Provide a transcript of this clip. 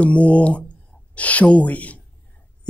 More showy.